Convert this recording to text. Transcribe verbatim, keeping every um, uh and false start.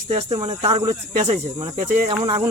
আস্তে আস্তে মানে তারগুলো পেঁচাইছে, মানে পেঁচিয়ে এমন আগুন।